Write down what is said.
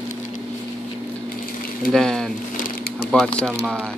And then I bought some